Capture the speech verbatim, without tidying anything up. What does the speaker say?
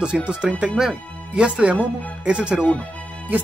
doscientos treinta y nueve y este de Amumu es el cero uno. Y